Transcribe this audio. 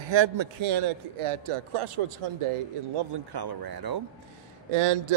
Head mechanic at Crossroads Hyundai in Loveland, Colorado. And